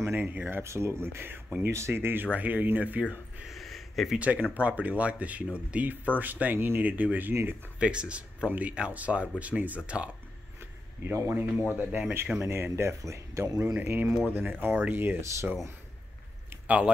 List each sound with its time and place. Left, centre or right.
0.0 s speech: right
3.4 s a sound: centre
4.2 s speech: centre
11.1 s speech: right
13.7 s speech: right
16.6 s speech: centre